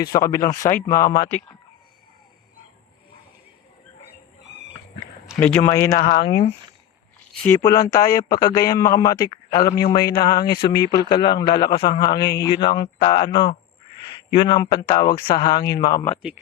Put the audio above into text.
Sa kabilang side, mga kamatik. Medyo mahina hangin. Sipol lang tayo pagka ganyan, mga kamatik. Alam yung mahina hangin, sumipol ka lang, lalakas ang hangin. Yun ang pantawag sa hangin, mga kamatik.